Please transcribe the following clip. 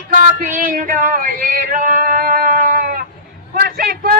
গোবিন্দ এলো। বসে।